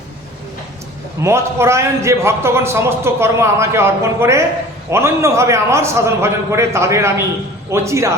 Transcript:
মতপরায়ণ যে ভক্তগণ সমস্ত কর্ম আমাকে অর্পণ করে অনন্যভাবে আমার সাধন ভজন করে, তাদের আমি অচিরা।